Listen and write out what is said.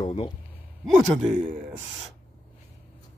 のまーちゃんです。